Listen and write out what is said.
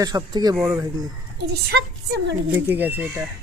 সব থেকে বড় ভেন্ডি। এটা সবচেয়ে বড়। বেঁকে গেছে এটা।